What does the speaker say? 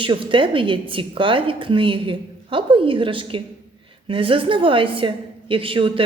Що в тебе є цікаві книги або іграшки. Не зазнавайся, якщо у тебе.